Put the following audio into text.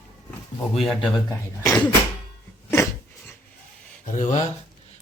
बघू या डब्यात काय आहे. अरे वा.